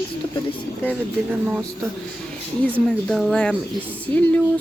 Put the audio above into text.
159,90. І з мигдалем, і з сіллю.